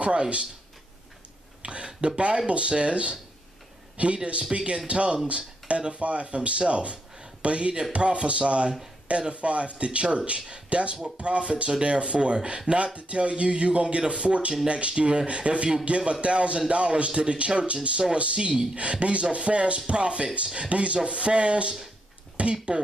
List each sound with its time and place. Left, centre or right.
0.0 s speech: right
1.6 s a sound: right
2.0 s speech: right